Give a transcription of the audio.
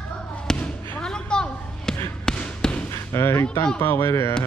เออ เฮงตั้งเป้าไว้เลย